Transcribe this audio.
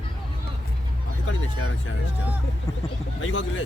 아, 헷갈리네, 재하랑 지아랑 진짜. 아, 이거 하길래.